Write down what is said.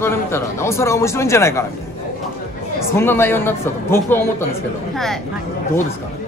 から見たらなおさら面白いんじゃないかなみたいな、そんな内容になってたと僕は思ったんですけど、はい、どうですかね。